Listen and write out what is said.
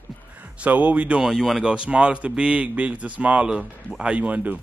So what we doing? You want to go smallest to big, biggest to smaller? How you want to do?